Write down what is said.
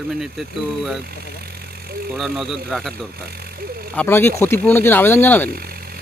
ডিপার্টমেন্টের তো কড়া নজর রাখার দরকার। আপনারা কি ক্ষতিপূরণের জন্য আবেদন জানাবেন?